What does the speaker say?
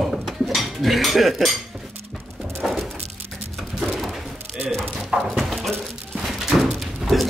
Yeah. What? This